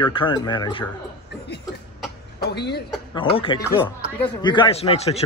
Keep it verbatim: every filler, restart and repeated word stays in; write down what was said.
Your current manager. Oh, he is. Oh, okay, cool. He doesn't You guys make such a